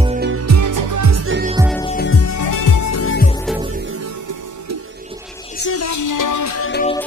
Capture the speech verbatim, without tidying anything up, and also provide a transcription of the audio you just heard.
Kids across the Savannah.